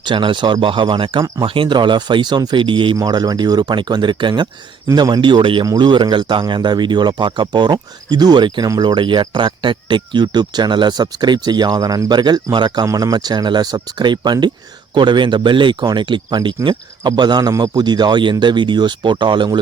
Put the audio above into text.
Channel சார்பாக வணக்கம். மஹேந்திராவில் 575 DI model வண்டி விற்பனைக்கு வந்திருக்குங்க. இந்த வண்டியோடைய முழு விவரங்கள் தாங்க இந்த வீடியோவில் பார்க்க போகிறோம். இது வரைக்கும் நம்மளுடைய டிராக்டர் டெக் யூடியூப் சேனலை சப்ஸ்கிரைப் செய்யாத நண்பர்கள் மறக்காம நம்ம சேனலை சப்ஸ்கிரைப் பண்ணி கூடவே இந்த பெல் ஐக்கானை கிளிக் பண்ணிக்கங்க. அப்போ தான் நம்ம புதிதாக எந்த வீடியோஸ் போட்டாலும் உங்களுக்கு.